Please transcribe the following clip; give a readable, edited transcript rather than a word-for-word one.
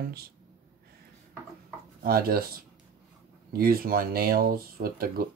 I just use my nails with the